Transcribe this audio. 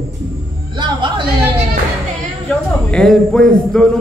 La Vale. El puesto